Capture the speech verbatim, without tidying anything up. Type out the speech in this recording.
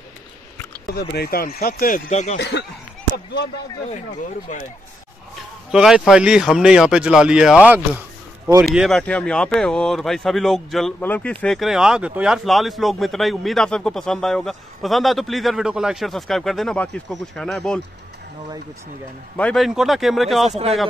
तो guys finally हमने यहाँ पे जला ली है आग और ये बैठे हम यहाँ पे और भाई सभी लोग जल मतलब कि सेक रहे हैं आग। तो यार फिलहाल इस व्लॉग में इतना ही, उम्मीद आप सबको पसंद आया होगा। पसंद आए तो प्लीज यार वीडियो को like share subscribe कर देना। बाकी इसको कुछ कहना है बोल। नो भाई कुछ नहीं कहना। भाई भाई इनको ना कैमरे के ऑफ हो।